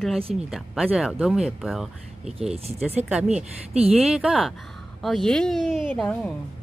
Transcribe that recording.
하십니다. 맞아요. 너무 예뻐요. 이게 진짜 색감이. 근데 얘가 얘랑.